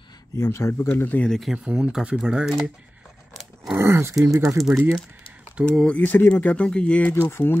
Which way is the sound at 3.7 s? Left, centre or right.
Right.